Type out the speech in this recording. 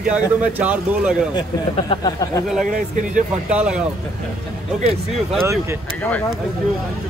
के आगे तो मैं 4-2 लग रहा हूँ, ऐसा लग रहा है इसके नीचे फट्टा लगाओ। Okay, see you, thank you. Thank you.